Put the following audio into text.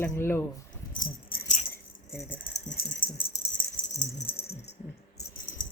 ลังโล เดี๋ยว